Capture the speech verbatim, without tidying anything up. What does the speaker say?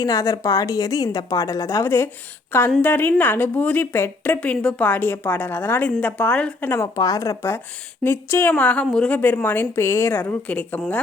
நாதர் பாடியது இந்த பாடல். அதாவது கந்தரின் அனுபூதி பெற்ற பின்பு பாடிய பாடல். அதனால் இந்த பாடல்களை நம்ம பாடுறப்ப நிச்சயமாக முருகப்பெருமானின் பேரருள் கிடைக்குங்க.